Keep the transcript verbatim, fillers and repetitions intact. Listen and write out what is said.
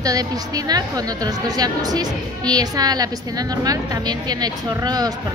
De piscina con otros dos jacuzzis y esa, la piscina normal, también tiene chorros por